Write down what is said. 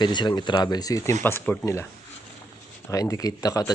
Pwede silang i-travel. So ito yung passport nila. Naka-indicate, naka-attach.